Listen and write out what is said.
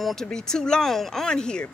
Want to be too long on here.